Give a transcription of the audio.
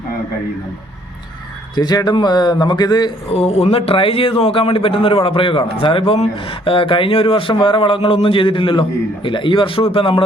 കഴിയുന്നുണ്ട്. തീർച്ചയായിട്ടും നമുക്കിത് ഒന്ന് ട്രൈ ചെയ്ത് നോക്കാൻ വേണ്ടി പറ്റുന്ന ഒരു വളപ്രയോഗമാണ്. സാറിപ്പം കഴിഞ്ഞ ഒരു വർഷം വേറെ വളങ്ങളൊന്നും ചെയ്തിട്ടില്ലല്ലോ? ഇല്ല. ഈ വർഷവും ഇപ്പം നമ്മുടെ